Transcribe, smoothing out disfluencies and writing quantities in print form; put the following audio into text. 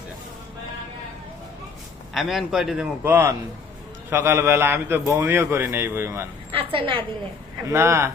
আমি এখন কয়টা দেবো কন? সকালবেলা আমি তো বউনিও করি না এই পরিমাণ। আচ্ছা, না দিলে। না।